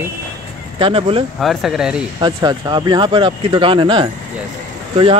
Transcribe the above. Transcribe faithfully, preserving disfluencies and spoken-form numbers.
क्या ना बोले? हर्ष अग्रहरी। अच्छा अच्छा, अब यहाँ पर आपकी दुकान है ना? यस। तो यहाँ।